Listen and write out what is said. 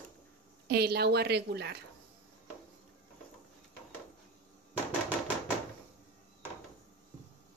El agua regular.